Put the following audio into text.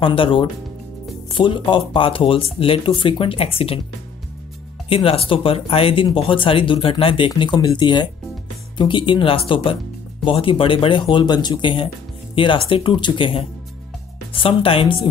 On the road full of potholes led to frequent accident. इन रास्तों पर आए दिन बहुत सारी दुर्घटनाएं देखने को मिलती है, क्योंकि इन रास्तों पर बहुत ही बड़े बड़े होल बन चुके हैं, ये रास्ते टूट चुके हैं। Sometimes